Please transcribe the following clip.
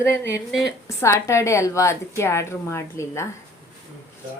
ಅಂದರೆ ನಿನ್ನೆ ಸಾಟರ್ಡೆ ಅಲ್ವಾ, ಅದಕ್ಕೆ ಆರ್ಡ್ರ್ ಮಾಡಲಿಲ್ಲ.